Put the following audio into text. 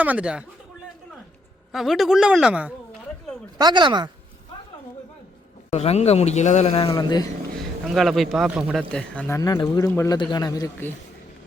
வந்துட்டா? வீட்டுக்குள்ளே வெள்ளமா? பார்க்கலாமா? ரங்க முடிக்கல. அதில் நாங்கள் வந்து அங்கால போய் பார்ப்போம் இடத்தை. அந்த அண்ணாண்ட வீடும் வெள்ளத்துக்கான இருக்குது.